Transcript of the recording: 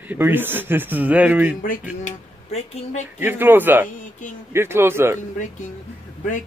We said we Breaking, breaking, breaking. Get closer. Breaking, Get closer. Breaking, breaking, breaking.